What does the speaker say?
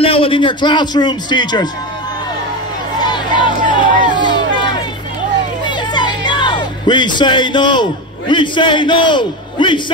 Allow it in your classrooms, teachers. We say no. We say no. We say no. We say.